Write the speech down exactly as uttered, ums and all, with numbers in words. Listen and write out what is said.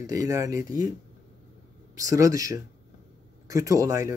İlerlediği sıra dışı kötü olaylar.